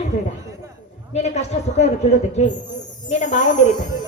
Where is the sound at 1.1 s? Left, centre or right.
Left.